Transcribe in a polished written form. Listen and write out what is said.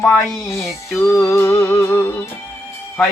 ไม่เจอ